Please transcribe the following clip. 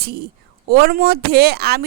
ওর মধ্যে আমি।